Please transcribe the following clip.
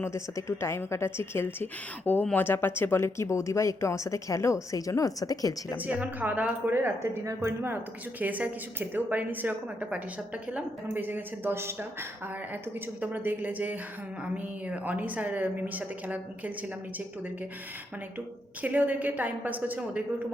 ওদের সাথে একটু টাইম কাটাচ্ছি, খেলছি। ও মজা পাচ্ছে, বলে কি বৌদিভাই একটু আমার সাথে খেলো, সেই জন্য ওর সাথে খেলছিলাম। এখন খাওয়া দাওয়া করে রাতে ডিনার করে নিলাম। আর অত কিছু খেয়েছে আর কিছু খেতেও পারিনি সেরকম, একটা পাটিসাপটা খেলাম। এখন বেজে গেছে 10টা। আর এত কিছু তোমরা দেখলে যে আমি অনিস আর মিমির সাথে খেলছিলাম নিচে, একটু ওদেরকে মানে একটু খেলে ওদেরকে টাইম পাস করছিলাম, ওদেরকেও একটু।